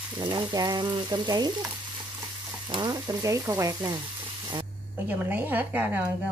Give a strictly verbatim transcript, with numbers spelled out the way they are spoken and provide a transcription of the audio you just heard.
Mình ăn cha tôm cháy đó, tôm cháy kho quẹt nè. À, bây giờ mình lấy hết ra rồi.